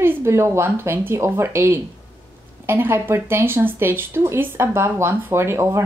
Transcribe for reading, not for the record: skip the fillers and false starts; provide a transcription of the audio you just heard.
Is below 120 over 80, and hypertension stage 2 is above 140 over